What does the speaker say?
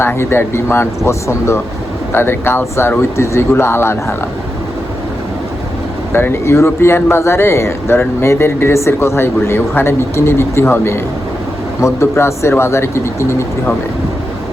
চাহিদা, ডিমান্ড, পছন্দ, তাদের কালচার, ঐতিহ্য এগুলো আলাদা আলাদা। ধরেন ইউরোপিয়ান বাজারে ধরেন মেয়েদের ড্রেসের কথাই বলি, ওখানে বিকিনি বিক্রি হবে। মধ্যপ্রাচ্যের বাজারে কি বিকিনি বিক্রি হবে?